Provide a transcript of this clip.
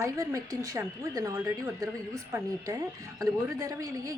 Ivermectin shampoo இதை நான் already ஒரு தடவை யூஸ் பண்ணிட்டேன். அந்த ஒரு தடவையிலேயே